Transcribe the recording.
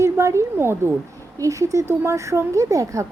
বাড়ির মদন এসেছে তোমার সঙ্গে দেখা।